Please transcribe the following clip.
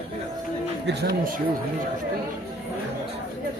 Ele já anunciou os músicos todos?